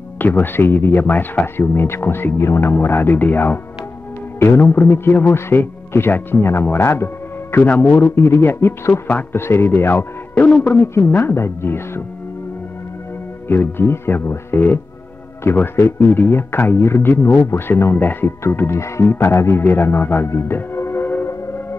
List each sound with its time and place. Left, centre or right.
0.2 s speech: left
7.5 s speech: left
8.0 s speech: left
13.5 s speech: left